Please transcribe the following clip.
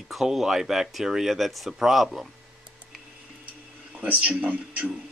Coli bacteria that's the problem. Question number 2.